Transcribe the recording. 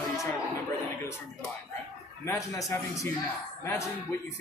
You try to remember, then it goes from your mind, right? Imagine that's happening to you now. Imagine what you